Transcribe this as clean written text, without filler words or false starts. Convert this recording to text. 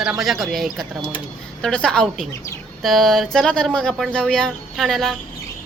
जरा मजा करूया एकत्र म्हणून थोडंसं आउटिंग. तर चला तर मग आपण जाऊया ठाण्याला.